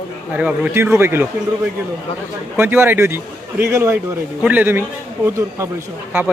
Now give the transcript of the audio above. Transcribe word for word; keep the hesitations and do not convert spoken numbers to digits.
अरे बापरे, तीन रुपये किलो. तीन रुपये किलो. कोणती व्हरायटी होती? Regal white variety. कुठले तुम्ही? ओतूर, फापळेश्वर. हा.